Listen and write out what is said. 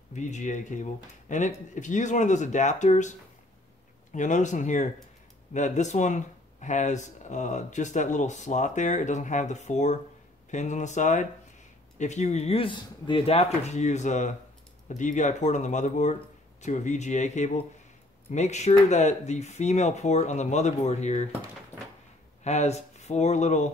VGA cable. And if you use one of those adapters, you'll notice in here that this one has just that little slot there. It doesn't have the four pins on the side. If you use the adapter to use a DVI port on the motherboard to a VGA cable, make sure that the female port on the motherboard here has four little